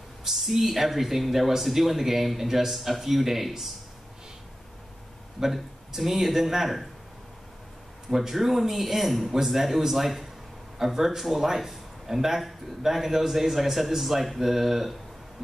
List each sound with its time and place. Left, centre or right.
0.2 s speech: centre
5.4 s speech: centre
8.1 s a man's voice: centre